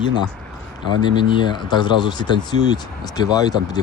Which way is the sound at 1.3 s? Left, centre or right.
Centre.